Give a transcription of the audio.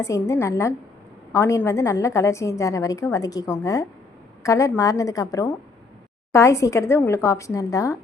சேர்ந்து நல்லா ஆனியன் வந்து நல்லா கலர் சேஞ்ச் ஆகிற வரைக்கும் வதக்கிக்கோங்க. கலர் மாறினதுக்கப்புறம் காய் சேர்க்குறது உங்களுக்கு ஆப்ஷனல் தான்.